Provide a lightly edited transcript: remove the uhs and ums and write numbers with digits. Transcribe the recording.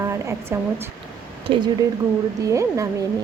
আর 1 চামচ খেজুরের গুড় দিয়ে নামিয়ে নিই।